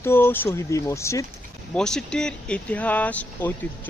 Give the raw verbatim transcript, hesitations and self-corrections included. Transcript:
তো শহীদি মসজিদ। মসজিদটির ইতিহাস, ঐতিহ্য।